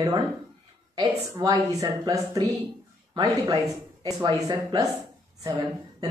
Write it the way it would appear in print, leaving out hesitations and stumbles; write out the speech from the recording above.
One, x y z plus 3 multiplies x y z plus 7. Then